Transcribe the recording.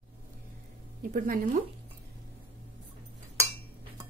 ఇప్పుడు మనము